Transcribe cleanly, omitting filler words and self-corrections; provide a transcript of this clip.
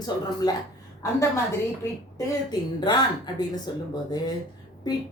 சொல்கிறோம்ல, அந்த மாதிரி பிட்டு தின்றான் அப்படின்னு சொல்லும்போது.